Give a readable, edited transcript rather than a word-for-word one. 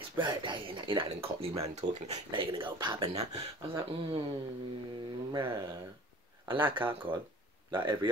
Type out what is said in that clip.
It's birthday, and you know, and Cockney man talking, now you're gonna go pub and that. I was like, nah. I like alcohol, like every